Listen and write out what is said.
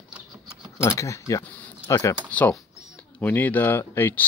Okay, yeah. Okay, so we need a H.